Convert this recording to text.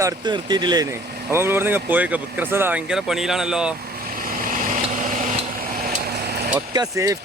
അടുത്ത് നിർത്തിയിട്ടില്ലേന്ന്. അപ്പൊ നമ്മൾ ഇവിടെ നിന്ന് പോയേക്കാം. വിക്രസത ഭയങ്കര പണിയിലാണല്ലോ. ഒക്കെ സേഫ്റ്റി.